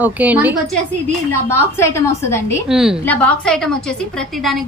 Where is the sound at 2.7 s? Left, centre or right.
Centre.